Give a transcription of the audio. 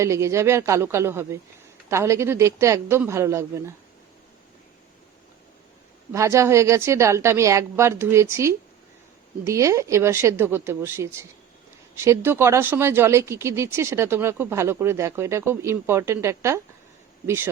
লেগে যাবে আর কালো কালো হবে, তাহলে কিন্তু দেখতে একদম ভালো লাগবে না। ভাজা হয়ে গেছে ডালটা, আমি একবার ধুয়েছি, দিয়ে এবার সেদ্ধ করতে বসিয়েছি। সেদ্ধ করার সময় জলে কি কি দিচ্ছি সেটা তোমরা খুব ভালো করে দেখো, এটা খুব ইম্পর্টেন্ট একটা বিষয়।